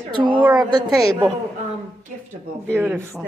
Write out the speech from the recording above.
Tour of the table. Little, giftable Beautiful.